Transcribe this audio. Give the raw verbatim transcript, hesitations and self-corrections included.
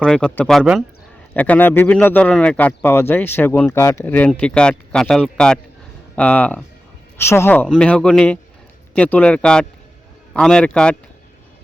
ক্রয় করতে পারবেন। এখানে বিভিন্ন ধরনের কাঠ পাওয়া যায়, সেগুন কাঠ, রেন্টি কাঠ, কাঁঠাল কাঠ আহ, সহ মেহগনি, তেঁতুলের কাঠ, আমের কাঠ।